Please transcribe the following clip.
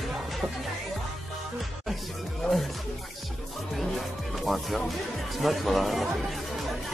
것 같아요? 친한 전화.